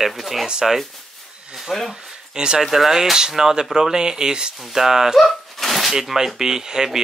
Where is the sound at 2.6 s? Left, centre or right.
Centre.